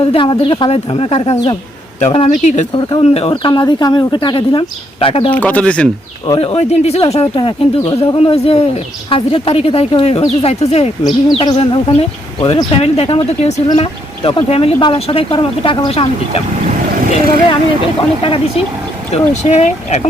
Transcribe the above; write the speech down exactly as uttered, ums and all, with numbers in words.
যদি আমাদেরকে ফালাইতো আমরা কার কাছে যাবো? তখন আমি কি করি, ওর কান- ওর কান্না দেখে আমি ওকে টাকা দিলাম। টাকা দেওয়ার কত দিছেন? ওই ওই দিন দিয়েছে দশ হাজার টাকা। কিন্তু যখন ওই যে হাজিরের তারিখে তারিখে ওই- ওই যে যাইতো যে বিভিন্ন তারিখে, ওখানে ওদের ফ্যামিলি দেখার মতো কেউ ছিল না। তখন ফ্যামিলি বাবার সদাই করার মতো টাকা পয়সা আমি দিতাম। এইভাবে আমি ওকে অনেক টাকা দিছি। তো সে এখন।